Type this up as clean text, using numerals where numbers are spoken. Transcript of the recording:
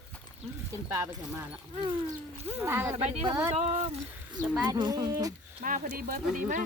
กินปลาไปถึงมาแล้ว สบายดีท่านผู้ชม สบายดี มาพอดีเบิร์ดพอดีมา